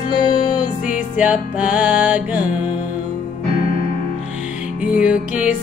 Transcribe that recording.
Luzes se apagam e o que